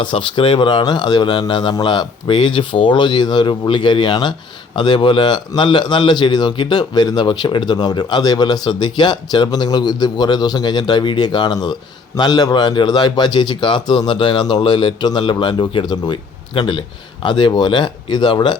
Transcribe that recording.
സബ്സ്ക്രൈബറാണ്. അതേപോലെ തന്നെ നമ്മളെ പേജ് ഫോളോ ചെയ്യുന്ന ഒരു പുള്ളിക്കാരിയാണ്. അതേപോലെ നല്ല നല്ല ചെടി നോക്കിയിട്ട് വരുന്ന പക്ഷം എടുത്തുകൊണ്ട് പോകാൻ പറ്റും. അതേപോലെ ശ്രദ്ധിക്കുക, ചിലപ്പോൾ നിങ്ങൾ ഇത് കുറേ ദിവസം കഴിഞ്ഞിട്ട് ആ വീഡിയോ കാണുന്നത്. നല്ല പ്ലാന്റുകൾ ഇതാ ഇപ്പോൾ ആ ചേച്ചി കാത്തു നിന്നിട്ട് അതിനകത്തുള്ളതിൽ ഏറ്റവും നല്ല പ്ലാന്റ് നോക്കി എടുത്തുകൊണ്ട് പോയി, കണ്ടില്ലേ? അതേപോലെ ഇതവിടെ.